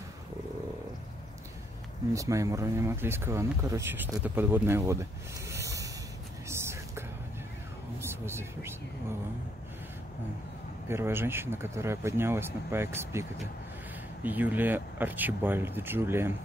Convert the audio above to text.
Не с моим уровнем английского. Ну, короче, что это подводные воды. Первая женщина, которая поднялась на Пайкс Пик, это Юлия Арчибальд, Джулия.